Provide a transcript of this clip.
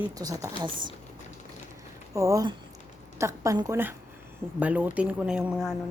Dito sa taas. Oo, takpan ko na. Balutin ko na yung mga ano.